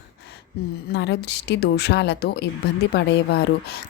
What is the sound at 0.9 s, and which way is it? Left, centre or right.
A woman's voice, left.